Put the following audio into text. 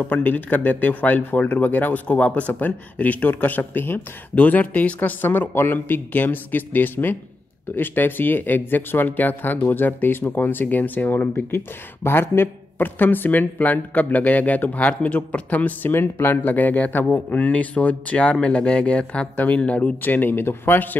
अपन delete कर देते हैं फाइल फोल्डर वगैरह, उसको वापस अपन रिस्टोर कर सकते हैं। 2023 का summer Olympic games किस देश में? तो इस टाइप से ये एग्जैक्ट सवाल क्या था, 2023 में कौन सी गेम्स हैं ओलंपिक की। भारत में प्रथम सीमेंट प्लांट कब लगाया गया? तो भारत में जो प्रथम सीमेंट प्लांट लगाया गया था वो 1904 में लगाया गया था, तमिलनाडु चेन्नई में। तो फर्स्ट।